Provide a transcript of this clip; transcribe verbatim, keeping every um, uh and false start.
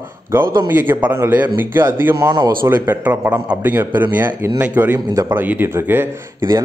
கௌதம் இயக்கிய படங்களே மிக அதிகமான வசூலை பெற்ற படம் அப்படிங்கிற பெருமையை இன்னைக்கு வரையும் இந்த படம் ஈட்டிட்டு இருக்கு. இது.